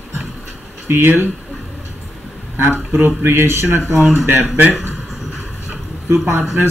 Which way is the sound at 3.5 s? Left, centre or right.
Right.